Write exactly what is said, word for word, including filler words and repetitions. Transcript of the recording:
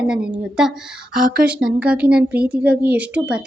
ನೆನೆಯುತ್ತಾ, ಆಕಾಶ್ ನನಗಾಗಿ, ನನ್ನ ಪ್ರೀತಿಗಾಗಿ ಎಷ್ಟು.